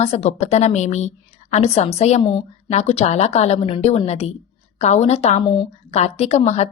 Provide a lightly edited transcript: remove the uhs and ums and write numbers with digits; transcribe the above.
గొప్పతనమేమి అను సంశయము నాకు చాలా కాలము నుండి ఉన్నది. కావున తాము కార్తీక.